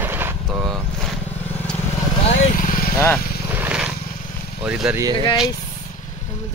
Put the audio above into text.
तो हाँ, और इधर ये है। गाइस।